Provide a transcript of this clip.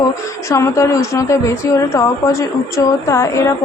সমতলে উষ্ণতা বেশি হলে ট্রপোপজের উচ্চতা এরা।